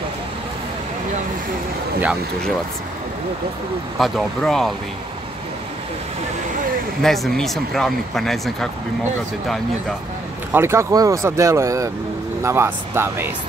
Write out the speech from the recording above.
Javni tužilac. Pa dobro, ali ne znam, nisam pravnik, pa ne znam kako bi mogao detaljnije da... Ali kako evo sad deluje na vas ta vest?